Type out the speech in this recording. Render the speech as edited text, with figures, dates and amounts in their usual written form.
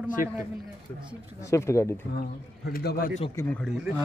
Swift गाड़ी थी। हाँ, फरीदाबाद चौकी में खड़ी।